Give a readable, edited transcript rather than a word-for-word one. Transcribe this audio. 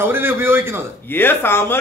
ശൗലിനെ ഉപയോഗിക്കുന്നത്. ये सामर्थ्य।